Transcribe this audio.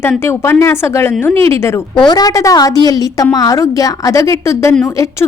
ಉಪನ್ಯಾಸಗಳನ್ನು ನೀಡಿದರು. ಹೋರಾಟದ ಹಾದಿಯಲ್ಲಿ ತಮ್ಮ ಆರೋಗ್ಯ ಹದಗೆಟ್ಟುದನ್ನು ಹೆಚ್ಚು.